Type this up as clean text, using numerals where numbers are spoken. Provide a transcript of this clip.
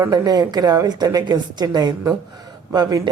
അതുകൊണ്ട് തന്നെ ഞങ്ങൾക്ക് രാവിലെ തന്നെ ഗസ്റ്റ് ഉണ്ടായിരുന്നു. ബബിന്റെ.